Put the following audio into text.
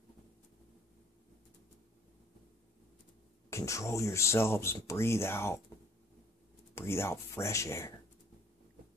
Control yourselves. Breathe out. Breathe out fresh air.